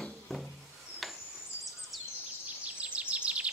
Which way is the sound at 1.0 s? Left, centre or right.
Centre.